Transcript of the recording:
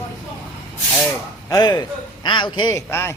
โอเค ไป